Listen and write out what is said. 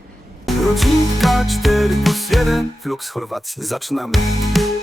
Rodzinka 4+1, vlog z Chorwacji. Zaczynamy.